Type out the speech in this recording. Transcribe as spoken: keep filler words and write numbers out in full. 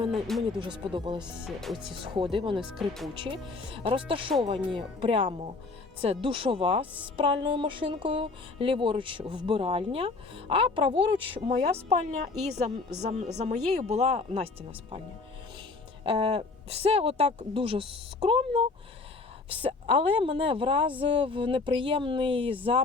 Мені дуже сподобались оці сходи, вони скрипучі, розташовані прямо. Це душова з пральною машинкою, ліворуч вбиральня, а праворуч моя спальня, і за, за, за моєю була Настіна спальня. Е, все отак дуже скромно, все, але мене вразив неприємний запах.